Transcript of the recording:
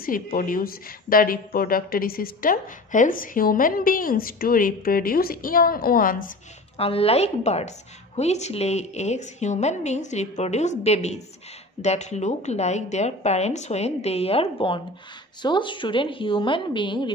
Reproduce. The reproductory system helps human beings to reproduce young ones. Unlike birds, which lay eggs, human beings reproduce babies that look like their parents when they are born. So student, human being